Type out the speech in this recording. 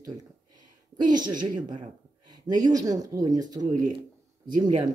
Только. Конечно, жили в бараках. На южном склоне строили землянки.